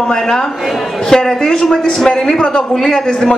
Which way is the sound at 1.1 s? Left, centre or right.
Centre.